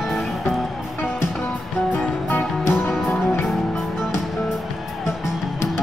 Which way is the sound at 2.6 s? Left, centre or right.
Left.